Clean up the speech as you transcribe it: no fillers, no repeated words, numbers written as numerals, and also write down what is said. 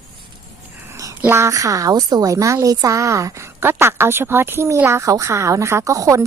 ลาขาวสวยมากเลยจ้า ก็ตักเอาเฉพาะที่มีลาขาวๆนะคะ ก็คน